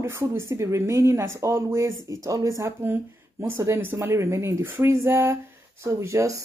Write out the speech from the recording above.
The food will still be remaining as always. It always happens. Most of them is normally remaining in the freezer. So we just